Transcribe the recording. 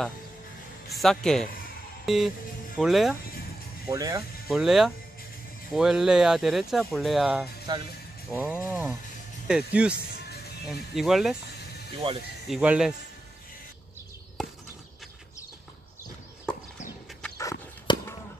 Saque. Volea? Volea. Volea? Volea derecha, volea. Saque. 오. Deuce. Iguales? Iguales. Iguales.